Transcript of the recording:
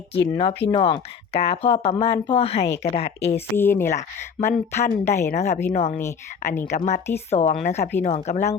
กินเนาะพี่น้อง กะพอประมาณพอให้กระดาษ A4 นี่ล่ะ มันพันได้เนาะค่ะพี่น้องนี่ อันนี้ก็มัดที่สองนะคะพี่น้อง กำลัง